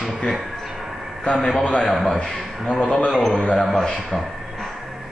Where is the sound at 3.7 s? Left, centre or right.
Centre.